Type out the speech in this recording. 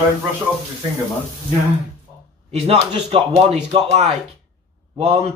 Try and brush it off with your finger, man. Yeah. He's not just got one, he's got like 1,